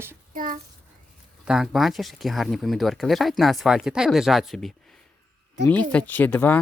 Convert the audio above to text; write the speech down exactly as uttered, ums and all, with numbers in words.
Так. Так, бачиш, які гарні помідорки. Лежать на асфальті, та й лежать собі. Місяць чи два.